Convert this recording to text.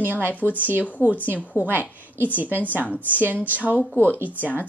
年来，夫妻互敬互爱，一起分享牵超过一甲。